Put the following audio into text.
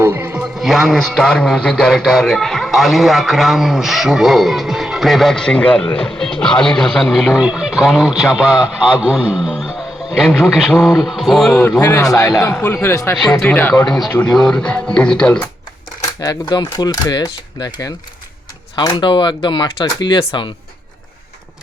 Young star music director Ali Akram Shuvo, playback singer Khalid Hasan Milu, Kanak Champa Agun, Andrew Kishore ও রুনা লায়লা। একদম full fresh, 543টা। Recording স্টুডিওর digital. একদম full fresh. দেখেন, সাউন্ডটাও একদম master clear sound.